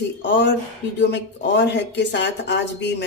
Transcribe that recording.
और वीडियो में और हैक के साथ आज भी मैं।